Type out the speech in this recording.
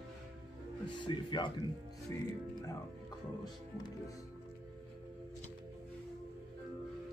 Let's see if y'all can see how close. We'll just.